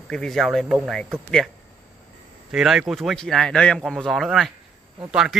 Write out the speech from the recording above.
Cái video lên bông này cực đẹp. Thì đây cô chú anh chị này, đây em còn một giò nữa này. Toàn.